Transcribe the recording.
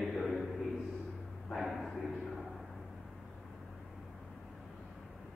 Go in peace. Thanks be to God.